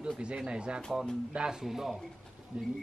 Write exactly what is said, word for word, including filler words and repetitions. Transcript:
Đưa cái gen này ra con đa số đỏ đến.